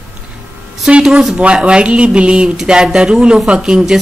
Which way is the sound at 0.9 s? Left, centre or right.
Centre.